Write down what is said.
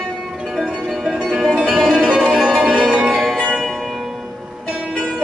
(no speech)